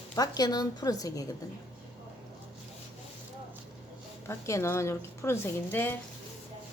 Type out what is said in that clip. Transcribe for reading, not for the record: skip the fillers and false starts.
밖에는 푸른색이거든요. 밖에는 이렇게 푸른색인데.